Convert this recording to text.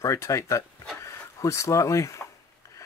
Rotate that hood slightly.